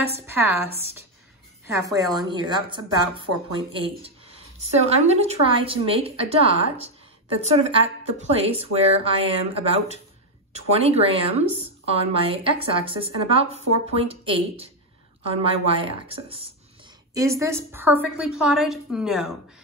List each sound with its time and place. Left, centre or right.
0.3 s a woman's voice: centre
1.7 s a woman's voice: centre
17.1 s a woman's voice: centre